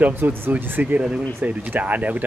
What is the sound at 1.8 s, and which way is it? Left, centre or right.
Speech, right.